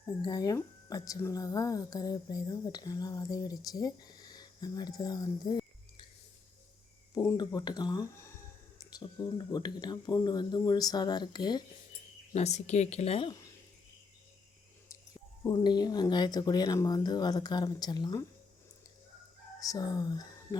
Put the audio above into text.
வெங்காயம், பச்சை மிளகா, கருவேப்பிலை தான் போட்டு நல்லா வதவிடுச்சு. நம்ம அடுத்ததாக வந்து பூண்டு போட்டுக்கலாம். ஸோ பூண்டு போட்டுக்கிட்டேன். பூண்டு வந்து முழுசாக தான் இருக்குது, நசுக்கி வைக்கல. பூண்டையும் வெங்காயத்தை கூடயே நம்ம வந்து வதக்க ஆரம்பிச்சிடலாம். ஸோ.